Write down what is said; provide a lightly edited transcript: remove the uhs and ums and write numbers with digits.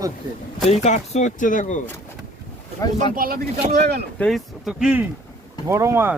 23,800 হচ্ছে দেখো। প্রথম পাল্লা দিকে চালু হয়ে গেল। 23 তো কি বড় মাছ।